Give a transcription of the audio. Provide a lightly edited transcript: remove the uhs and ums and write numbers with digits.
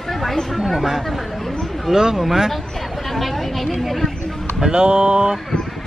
Mama. Hello, Mama. Hello.